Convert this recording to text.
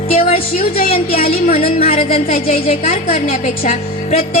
केवळ शिवजयंती आली म्हणून महाराजांचा जय जयकार करण्यापेक्षा प्रत्येक.